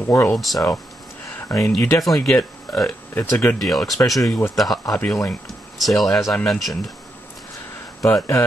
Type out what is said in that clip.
World. So, I mean, you definitely get, it's a good deal, especially with the HobbyLink sale, as I mentioned. But